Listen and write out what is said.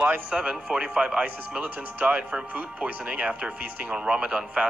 July 7, 45 ISIS militants died from food poisoning after feasting on Ramadan fast.